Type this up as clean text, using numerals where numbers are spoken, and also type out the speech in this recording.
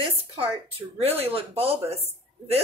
This part to really look bulbous, this